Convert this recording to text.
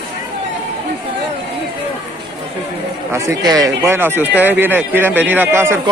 Así que, bueno, si ustedes quieren venir acá a hacer